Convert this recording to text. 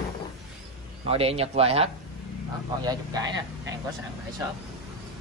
Nội địa Nhật về hết. Đó, còn vài chục cái nè, hàng có sẵn tại shop.